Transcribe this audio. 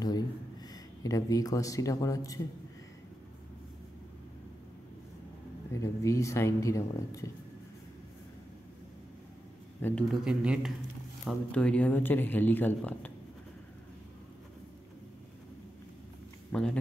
ধরি, এটা V cos theta করাচ্ছে, এটা V sine theta করাচ্ছে। দুটোকে নেট হবে তৈরি হবে হচ্ছে হেলিক্যাল পাথ, মানে একটা।